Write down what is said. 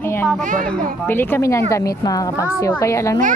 Ayan. Bili kami ng damit, mga kapagsiw. Kaya lang.